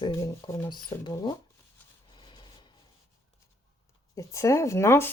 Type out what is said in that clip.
Красивенько у нас все було. І це в нас.